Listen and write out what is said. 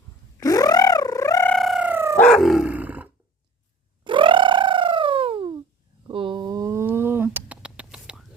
โอ้